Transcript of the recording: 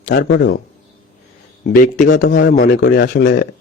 তারপরেও ব্যক্তিগতভাবে মনে করি আসলে।